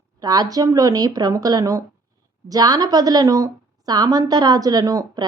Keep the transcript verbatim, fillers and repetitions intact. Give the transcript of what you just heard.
రాజ్యంలోని ప్రముఖులను, జానపదులను, సామంతరాజులను.